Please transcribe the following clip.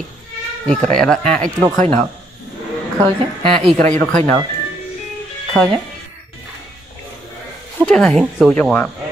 Y ឥឡូវ AX រកឃើញនៅឃើញទេ AY រកឃើញនៅឃើញទេអញ្ចឹងហើយសួរចង្វា។